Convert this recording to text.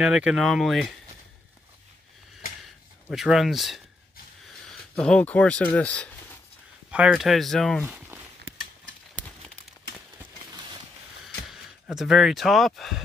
Magnetic anomaly, which runs the whole course of this pyritized zone. At the very top,